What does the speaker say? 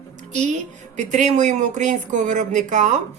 І підтримуємо українського виробника.